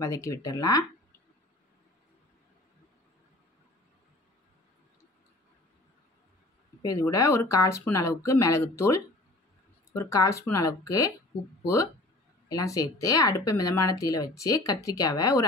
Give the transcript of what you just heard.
வதக்கி விட்டுடலாம். இப்போ இது கூட ஒரு 1/4 ஸ்பூன் அளவுக்கு மிளகுத்தூள், ஒரு 1/4 ஸ்பூன் அளவுக்கு உப்பு எல்லாம் சேர்த்து அடுப்பை மிதமான தீயில வச்சு கத்திரிக்காவை ஒரு